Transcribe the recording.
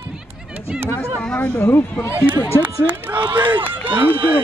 That's a pass behind the hoop, but the keeper tips it. And he's going to